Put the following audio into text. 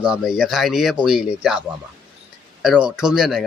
သွားမယ်ရခိုင်တွေရဲ့ပုံရိပ်လည်းကျသွားမှာ။အဲ့တော့ထွန်းမြတ်နိုင်။